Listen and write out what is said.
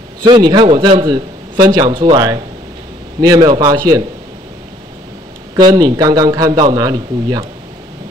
所以你看我这样子分享出来，你有没有发现，跟你刚刚看到哪里不一样？